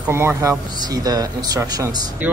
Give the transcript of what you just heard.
For more help, see the instructions. You